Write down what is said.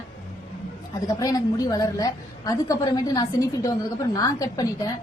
அதுக்கப்புறம் எனக்கு முடி வளரல. அதுக்கப்புறமேட்டு நான் சினி ஃபீல்டு வந்ததுக்கப்புறம் நான் கட் பண்ணிட்டேன்.